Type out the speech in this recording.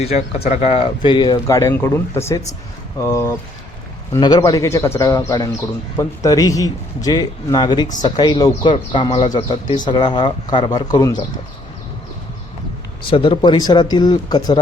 कचरा फेरी गाड्यांकडून तसेच नगरपालिकेच्या कचरा गाड्यांकडून. पण तरीही जे नागरिक सकाळी लवकर कामाला जातात ते सगळा हा कारभार करून जातात. सदर परिसरातील कचरा.